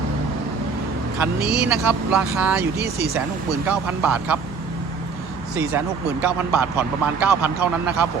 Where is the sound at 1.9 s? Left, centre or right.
Centre.